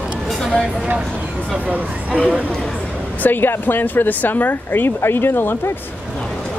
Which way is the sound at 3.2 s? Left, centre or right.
Left.